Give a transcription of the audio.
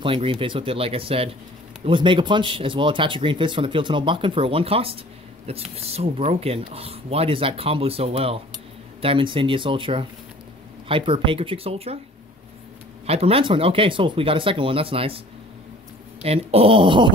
Playing Green Fist with it, like I said. With Mega Punch as well, attach a Green Fist from the field to Obakan for a 1 cost. That's so broken. Ugh, why does that combo so well? Diamond Cyndeous Ultra. Hyper Pegatrix Ultra. Hyper Manson. Okay, so we got a second one. That's nice. And oh!